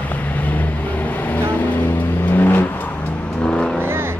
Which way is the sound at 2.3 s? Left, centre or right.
Left.